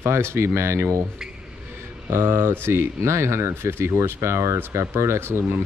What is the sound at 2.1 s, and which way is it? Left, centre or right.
Speech, right.